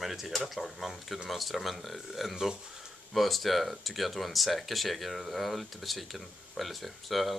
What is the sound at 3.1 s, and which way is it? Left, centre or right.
Speech, centre.